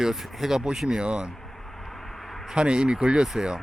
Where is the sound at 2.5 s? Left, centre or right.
Centre.